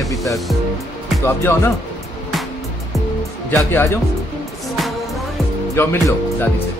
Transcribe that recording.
अभी तक, तो आप जाओ ना, जाके आ जाओ, जाओ मिल लो दादी से।